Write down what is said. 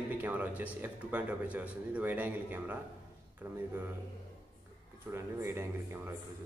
MP camera వచ్చేసి f2.0 aperture వస్తుంది. ఇది wide angle camera. ఇక్కడ మీకు చూడండి, wide angle camera ఇక్కడ.